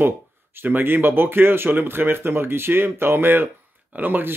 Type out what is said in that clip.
כשאתם מגיעים בבוקר, שואלים אתכם איך אתם מרגישים, אתה אומר, אני לא מרגיש.